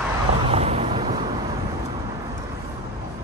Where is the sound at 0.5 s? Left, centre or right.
Right.